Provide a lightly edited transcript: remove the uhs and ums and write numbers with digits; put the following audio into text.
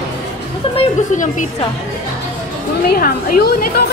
Nasaan ba yung gusto niyang pizza? Yung may ham. Ayun, ito.